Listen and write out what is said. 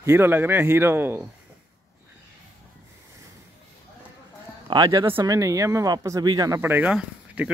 Hero लग रहे हैं, हीरो। आज ज़्यादा समय नहीं है, मैं वापस अभी जाना पड़ेगा। टिकट।